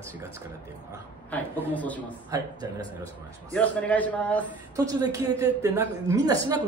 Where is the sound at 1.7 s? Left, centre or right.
Centre.